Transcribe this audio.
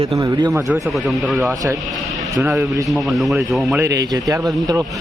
તમે વિડીયોમાં જોઈ શકો છો મિત્રો, જો આ સાઈડ જૂના બ્રિજમાં પણ ડુંગળી જોવા મળી રહી છે. ત્યારબાદ મિત્રો.